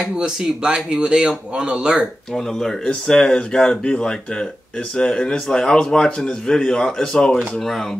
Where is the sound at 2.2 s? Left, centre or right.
Centre.